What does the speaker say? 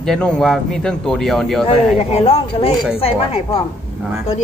ยายนงว่ามีเทิงตัวเดียวอันเดียว เออ ใส่ให้ อยากให้ลองก็เลยใส่มาให้พร้อม มา ตัวเดี